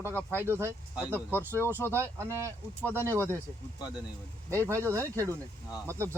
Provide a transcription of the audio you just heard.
ટકા ફાયદો થાય, મતલબ ખર્ચો ઓછો થાય અને ઉત્પાદન એ વધે છે. ઉત્પાદન એ વધે. બે ફાયદો થાય ને ખેડૂતને. હા. મતલબ.